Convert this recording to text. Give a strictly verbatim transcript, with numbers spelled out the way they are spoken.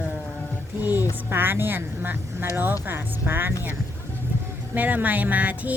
ที่ Spanien มามาลอค่ะ Spanien แม่ละไมมาที่